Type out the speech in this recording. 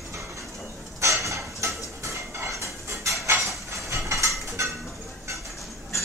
(no speech)